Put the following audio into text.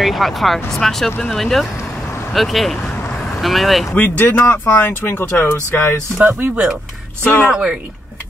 Very hot car. Smash open the window. Okay. On my way. We did not find Twinkle Toes, guys. But we will. Do not worry.